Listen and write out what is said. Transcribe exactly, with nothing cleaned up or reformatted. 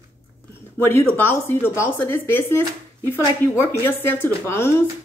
What, you the boss? You the boss of this business? You feel like you working yourself to the bones?